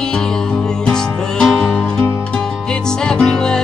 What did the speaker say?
It's there, it's everywhere.